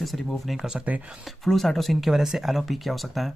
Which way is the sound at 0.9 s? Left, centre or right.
Right.